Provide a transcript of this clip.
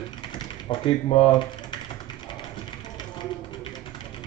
I'll keep them off.